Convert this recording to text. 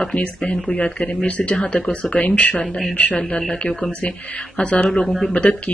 अपनी इस बहन को याद करें। मेरे से जहाँ तक हो सका इंशाअल्लाह इंशाअल्लाह अल्लाह के हुक्म से हज़ारों लोगों की मदद की।